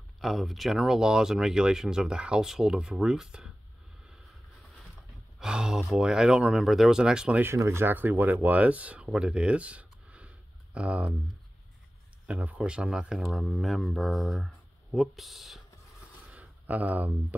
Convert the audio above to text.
Of General Laws and Regulations of the Household of Ruth. Oh boy, I don't remember. There was an explanation of exactly what it was, what it is. And of course, I'm not going to remember. Whoops. But